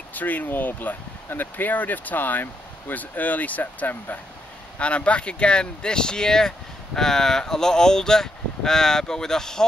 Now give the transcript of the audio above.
Nectarine Warbler, and the period of time was early September. And I'm back again this year, a lot older, but with a